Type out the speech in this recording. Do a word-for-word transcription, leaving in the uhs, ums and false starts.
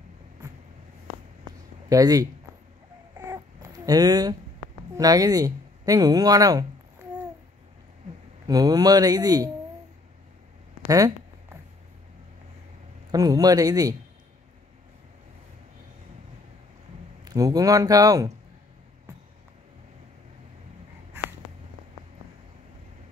Cái gì? Ừ, nói cái gì? Thế ngủ ngon không? Ngủ mơ thấy cái gì? Hả? Con ngủ mơ thấy cái gì? Ngủ có ngon không?